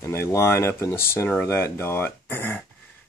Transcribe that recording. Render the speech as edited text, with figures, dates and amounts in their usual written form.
And they line up in the center of that dot.